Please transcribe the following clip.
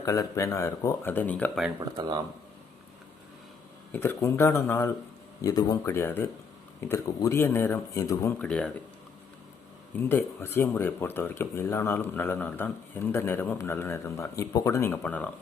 Colour பேனா இருக்கோ அதை நீங்கள் பயன்படுத்தலாம். இதற்கு உண்டான நாள் எதுவும் கிடையாது. இதற்கு உரிய நேரம் எதுவும் கிடையாது. இந்த வசிய முறையை பொறுத்த வரைக்கும் எல்லா நாளும் நல்ல நாள் தான், எந்த நேரமும் நல்ல நேரம் தான். இப்போ கூட நீங்கள் பண்ணலாம்.